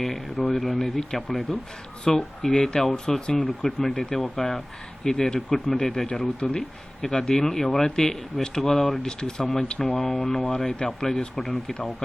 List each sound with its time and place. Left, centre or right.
0.0 s speech: centre
2.0 s speech: centre